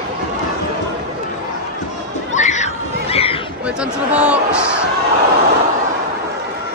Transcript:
It's into the box.